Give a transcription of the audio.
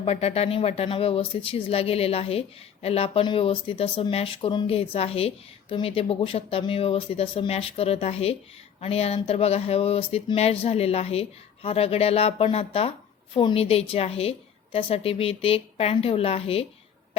बटाटा आणि वाटाणा व्यवस्थित शिजला गेलेला आहे. याला आपण व्यवस्थित असं मॅश करून घ्यायचं आहे. तुम्ही ते बघू शकता, मी व्यवस्थित असं मॅश करत आहे. आणि यानंतर बघा, हे व्यवस्थित मॅश झालेला आहे. हा रगड्याला आपण आता फोडणी द्यायची आहे. त्यासाठी मी इथे एक पॅन ठेवला आहे.